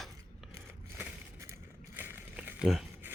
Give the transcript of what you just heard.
예.